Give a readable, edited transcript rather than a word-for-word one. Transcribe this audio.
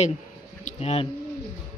Ayan.